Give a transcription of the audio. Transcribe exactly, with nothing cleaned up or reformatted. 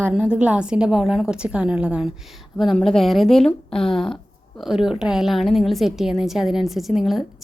കാരണം അത് ഗ്ലാസിന്റെ ബൗളാണ്, കുറച്ച് കനമുള്ളതാണ്. അപ്പോൾ നമ്മൾ വേറെ ഏതെങ്കിലും ഒരു ട്രേയിലാണ് നിങ്ങൾ സെറ്റ് ചെയ്യുന്നതെന്ന് വെച്ചാൽ അതിനനുസരിച്ച് നിങ്ങൾ.